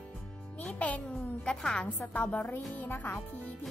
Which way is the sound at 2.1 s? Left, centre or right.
Left.